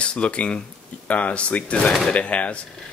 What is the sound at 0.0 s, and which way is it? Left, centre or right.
Speech, centre.